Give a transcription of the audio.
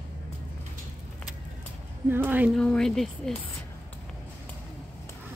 Now I know where this is.